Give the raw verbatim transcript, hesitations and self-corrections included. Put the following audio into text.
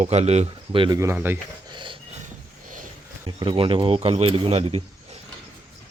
काल बैल घेऊन आलाय. इकडे गोंड्या भाऊ काल बैल घेऊन आली ती.